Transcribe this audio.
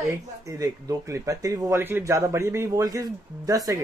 एक ये देख, दो क्लिप है तेरी, वो वाली क्लिप ज्यादा बड़ी है, मेरी वो वाली क्लिप 10 सेकंड।